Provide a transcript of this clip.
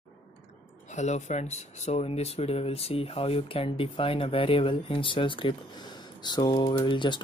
Hello friends, so in this video we will see how you can define a variable in Shellscript. So we will just